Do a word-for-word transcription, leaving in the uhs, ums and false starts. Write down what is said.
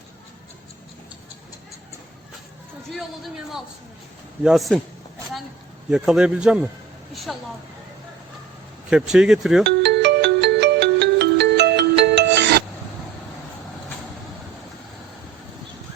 Çocuğu yolladım yemi alsın. Yasin, Efendim? Yakalayabilecek mi? İnşallah abi. Kepçeyi getiriyor.